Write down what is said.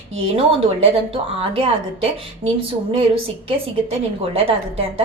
ಏನೋ ಒಂದು ಒಳ್ಳೇದಂತೂ ಆಗೇ ಆಗುತ್ತೆ, ನೀನು ಸುಮ್ಮನೆ ಇರು, ಸಿಕ್ಕೇ ಸಿಗುತ್ತೆ, ನಿನ್ಗೆ ಒಳ್ಳೇದಾಗುತ್ತೆ ಅಂತ.